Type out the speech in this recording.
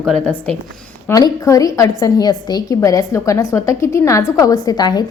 करत असते. आणि खरी अडचण ही असते की बऱ्याच लोकांना स्वतः किती नाजूक अवस्थेत आहेत.